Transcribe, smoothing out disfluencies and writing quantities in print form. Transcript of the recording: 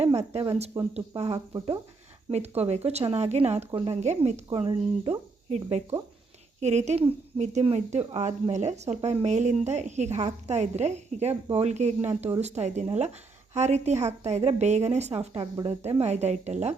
ಮತ್ತೆ ಒಂದು ಸ್ಪೂನ್ ತುಪ್ಪ ಹಾಕ್ಬಿಟ್ಟು ಮಿದ್ಕೋಬೇಕು. ಚೆನ್ನಾಗಿ ನಾದ್ಕೊಂಡಂಗೆ ಮಿದ್ಕೊಂಡು ಇಡಬೇಕು. ಈ ರೀತಿ ಮಿದ್ದು ಮಿದ್ದು ಆದಮೇಲೆ ಸ್ವಲ್ಪ ಮೇಲಿಂದ ಹೀಗೆ ಹಾಕ್ತಾಯಿದ್ರೆ, ಈಗ ಬೌಲ್ಗೆ ಈಗ ನಾನು ತೋರಿಸ್ತಾ ಇದ್ದೀನಲ್ಲ ಆ ರೀತಿ ಹಾಕ್ತಾಯಿದ್ರೆ ಬೇಗನೆ ಸಾಫ್ಟ್ ಆಗಿಬಿಡುತ್ತೆ ಮೈದಾ ಹಿಟ್ಟೆಲ್ಲ.